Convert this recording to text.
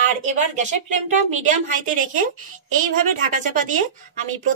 আর এবার গ্যাসের ফ্লেমটা মিডিয়াম হাইতে রেখে এইভাবে ঢাকা চাপা দিয়ে আমি।